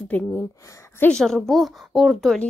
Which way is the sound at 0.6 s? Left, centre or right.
Left.